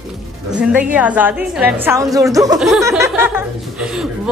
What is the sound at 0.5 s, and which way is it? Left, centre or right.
A woman's voice, centre.